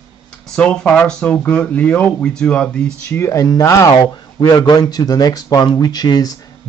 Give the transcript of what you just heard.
So far so good, Leo. We do have these two, and now we are going to the next one, which is